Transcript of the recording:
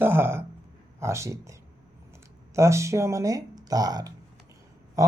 আসীৎ। তস্য মানে তার।